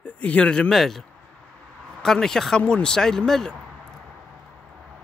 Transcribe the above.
Gar lmal. Qqaren-ak axxam ur nesɛi lmal,